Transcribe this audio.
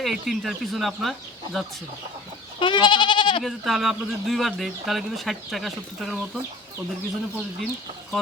এই তিনটার পিছনে আপনার যাচ্ছে। ঠিক আছে, তাহলে আপনাদের দুইবার দেয় তাহলে কিন্তু 60 টাকা 70 টাকার মতন ওদের পিছনে প্রতিদিন।